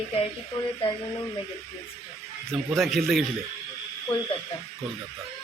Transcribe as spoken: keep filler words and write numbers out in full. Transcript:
Karate করে তার জন্য মেডেল পেয়েছিলাম। তুমি কোথায় খেলতে গেছিলে? কলকাতা। কলকাতা।